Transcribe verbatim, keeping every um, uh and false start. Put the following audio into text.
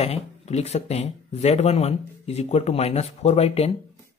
तो लिख सकते हैं Z one one is equal to minus four by ten.